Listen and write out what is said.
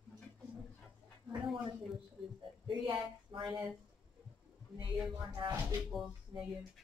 I don't want to say what she just said. 3x minus negative 1/2 equals negative.